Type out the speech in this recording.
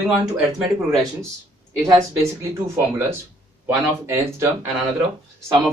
Moving on to arithmetic progressions, it has basically two formulas, one of nth term and another of sum of